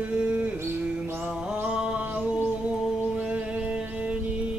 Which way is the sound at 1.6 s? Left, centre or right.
Centre.